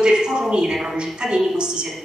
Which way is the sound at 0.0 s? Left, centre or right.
Centre.